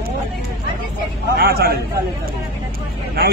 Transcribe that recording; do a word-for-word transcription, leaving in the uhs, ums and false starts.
हा, चालेल. नाव.